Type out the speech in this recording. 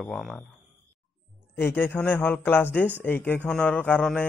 আমাৰ। এইকেইখনে হ'ল class dish. এইকেইখনৰ কাৰণে।